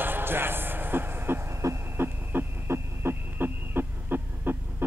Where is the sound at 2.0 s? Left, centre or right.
Right.